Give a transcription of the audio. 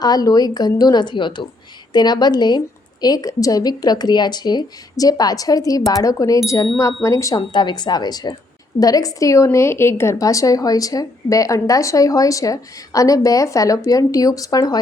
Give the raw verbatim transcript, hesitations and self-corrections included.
આ લોહી ગંદુ નથી હોતું. તેના બદલે એક જૈવિક પ્રક્રિયા છે જે પાછળથી બાળકોને જન્મ આપવાની ક્ષમતા વિકસાવે છે. દરેક સ્ત્રીઓને એક ગર્ભાશય હોય છે, બે અંડાશય હોય છે અને બે ફેલોપિયન ટ્યુબ્સ પણ હોય.